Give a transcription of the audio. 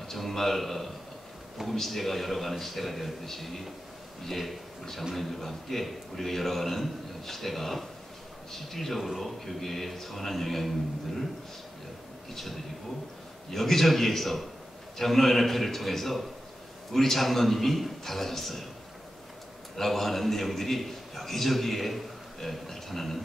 정말 복음 시대가 열어가는 시대가 되었듯이 이제 우리 장로님들과 함께 우리가 열어가는 시대가 실질적으로 교계에 선한 영향들을 끼쳐드리고 여기저기에서 장로연합회를 통해서 우리 장로님이 달라졌어요 라고 하는 내용들이 여기저기에 나타나는.